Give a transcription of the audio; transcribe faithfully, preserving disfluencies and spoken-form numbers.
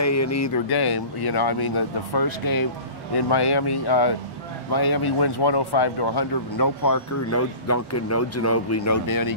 In either game, you know, I mean, the, the first game in Miami, uh, Miami wins one oh five to a hundred. No Parker, no Duncan, no Ginobili, no Danny.